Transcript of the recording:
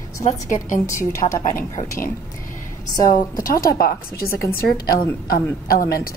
So let's get into TATA binding protein. So the TATA box, which is a conserved element.